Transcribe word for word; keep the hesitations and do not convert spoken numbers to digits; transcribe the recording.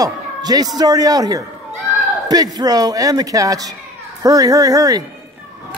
Jason's already out here. Big throw and the catch. Hurry, hurry, hurry.